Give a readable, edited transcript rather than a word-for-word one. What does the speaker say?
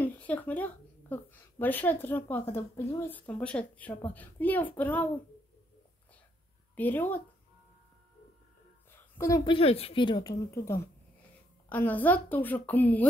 В всех морях как большая тропа, когда вы поднимаетесь, там большая тропа. Влево, вправо, вперед. Когда вы поднимаетесь вперед, он туда. А назад тоже к морю.